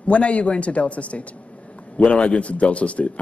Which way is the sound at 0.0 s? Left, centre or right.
Left.